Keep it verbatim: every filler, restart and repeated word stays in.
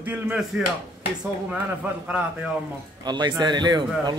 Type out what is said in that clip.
ديال المسيرة كيصوبوا معنا في هاد القراط يا هما. الله يسهل عليهم.